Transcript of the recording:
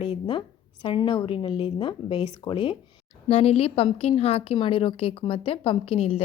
ಇದನ್ನ ಸಣ್ಣ ಉರಿನಲ್ಲಿ ಇದನ್ನ ಬೇಯಿಸ್ಕೊಳ್ಳಿ. ನಾನಿಲ್ಲಿ ಪಂಪ್ಕಿನ್ ಹಾಕಿ ಮಾಡಿರೋ ಕೇಕು ಮತ್ತು ಪಂಪ್ಕಿನ್ ಇಲ್ಲದೆ.